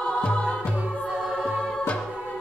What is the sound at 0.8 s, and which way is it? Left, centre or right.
Music, right.